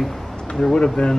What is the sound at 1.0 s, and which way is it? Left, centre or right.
Speech, left.